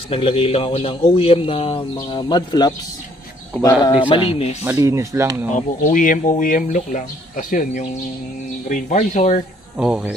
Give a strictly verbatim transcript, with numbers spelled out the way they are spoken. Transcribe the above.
Naglagay lang ako ng O E M na mga mud flaps para Kumbaga, at least, ah, malinis. Malinis lang, no? Opo, O E M, O E M look lang. Tapos yun, yung rain visor. Okay.